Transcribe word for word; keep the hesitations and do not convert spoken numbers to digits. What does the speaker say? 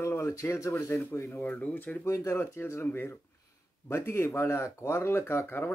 వల్ల చీల్చబడి చనిపోయిన వాళ్ళు చనిపోయిన తర్వాత చీల్చడం వేరు, బతికి వాళ్ళ కోరలు కరవ.